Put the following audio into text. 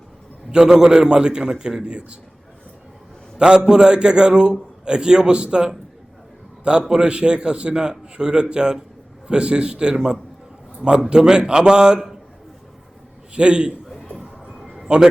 জনগণের মালিকানা কেড়ে নিয়েছে। তারপরে 1/11 একই অবস্থা। তারপরে শেখ হাসিনা স্বৈরাচার ফ্যাসিস্টের মাধ্যমে আবার সেই অনেক।